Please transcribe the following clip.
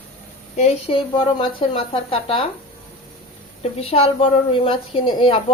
এই সেই বড় মাছের মাথার কাটা, একটা বিশাল বড় রুই মাছ কিনে,